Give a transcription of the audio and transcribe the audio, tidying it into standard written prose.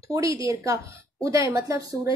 थोड़ी देर का उदय मतलब सूरज।